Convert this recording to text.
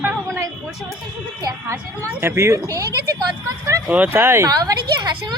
হবো না, বসে বসে শুধু হাঁসের মাংস হ্যাঁ, খেয়ে গেছে কচকচ করে। ও তাই? বাবা বাড়ি গিয়ে হাঁসের।